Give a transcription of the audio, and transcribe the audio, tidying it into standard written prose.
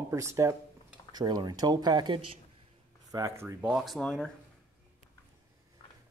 Bumper step, trailer and tow package, factory box liner.